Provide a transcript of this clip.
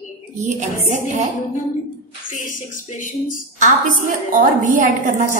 ये एग्जैक्ट है। Face expressions आप इसमें और भी ऐड करना चाहते।